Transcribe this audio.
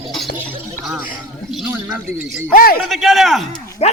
இன்னும் கொஞ்சம் மேல தூக்கி வை, கை. சொல்றது கேளு.